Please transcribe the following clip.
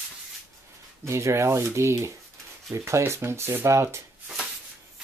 These are LED replacements. They're about